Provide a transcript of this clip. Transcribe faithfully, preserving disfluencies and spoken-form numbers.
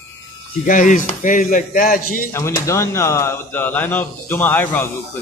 He got his face like that, G. And when you're done uh, with the lineup, do my eyebrows real quick.